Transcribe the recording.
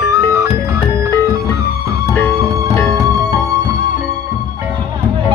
(no speech)